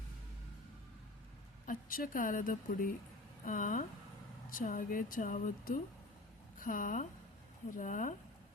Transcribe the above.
ಅಚ್ಚ ಖಾರದ ಪುಡಿ. ಆ ಚಾಗೆ ಚಾವತ್ತು ಖ ರ.